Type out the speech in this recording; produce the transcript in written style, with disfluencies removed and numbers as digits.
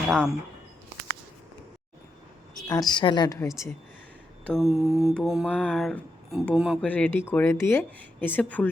আম আর salad হয়েছে। তো বৌমাকে রেডি করে দিয়ে এসে ফুল।